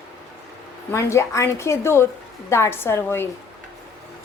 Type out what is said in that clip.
म्हणजे आणखी दूध दाटसर होईल.